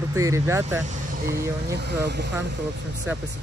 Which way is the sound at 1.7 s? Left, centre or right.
Right.